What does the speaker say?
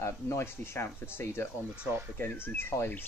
Nicely chamfered cedar on the top. Again, it's entirely